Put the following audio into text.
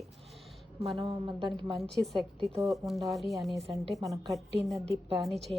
మనం దానికి మంచి శక్తితో ఉండాలి అనేసి అంటే మనం కట్టినది పని.